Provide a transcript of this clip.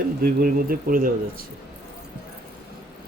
2 ভরির মধ্যে করে দেওয়া যাচ্ছে।